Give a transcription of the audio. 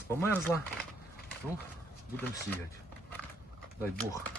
Померзла. Ну, будемо сіяти. Дай Бог.